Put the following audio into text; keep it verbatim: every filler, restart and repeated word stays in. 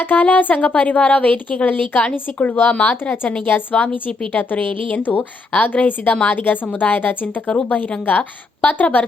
ಕಾಲ ಸಂಘ ಪರಿವಾರ ವೇದಿಕೆಗಳಲ್ಲಿ ಕಾಣಿಸಿಕೊಳ್ಳುವ ಮಾದರ ಚೆನ್ನಯ್ಯ ಸ್ವಾಮೀಜಿ ಪೀಠ ತೊರೆಯಲಿ ಎಂದು ಆಗ್ರಹಿಸಿದ ಮಾದಿಗ ಸಮುದಾಯದ ಚಿಂತಕರು ಬಹಿರಂಗ ಪತ್ರ.